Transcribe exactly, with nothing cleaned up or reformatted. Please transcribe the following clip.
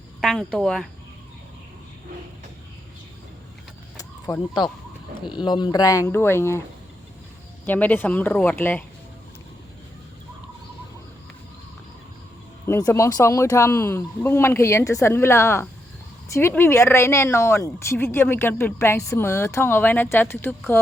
ตั้งตัว ฝนตก ลมแรงด้วยไง ยังไม่ได้สำรวจเลย หนึ่งสมองสองมือทำมุ่งมั่นขยันจะสรรเวลา ชีวิตไม่มีอะไรแน่นอน ชีวิตยังมีการเปลี่ยนแปลงเสมอ ท่องเอาไว้นะจ๊ะทุกๆคน